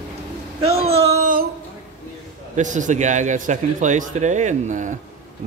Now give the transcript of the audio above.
Hello! This is the guy who got second place today in the